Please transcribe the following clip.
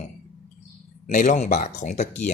ในร่องบากของตะเกียง